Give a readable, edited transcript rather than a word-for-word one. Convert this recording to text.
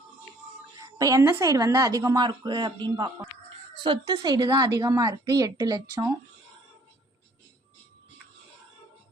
இப்போ எந்த சைடு வந்து அதிகமாக இருக்குது அப்படின்னு பார்ப்போம். சொத்து சைடு தான் அதிகமாக இருக்குது, 8 லட்சம்.